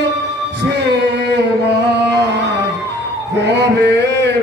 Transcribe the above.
সমাজ কবে।